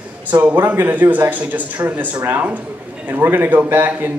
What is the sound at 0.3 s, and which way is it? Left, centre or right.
Speech, right.